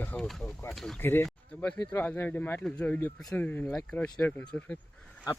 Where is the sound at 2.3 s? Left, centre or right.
Centre.